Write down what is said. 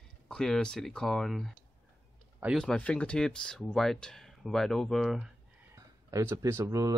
Clear silicone. I use my fingertips right over. I use a piece of ruler.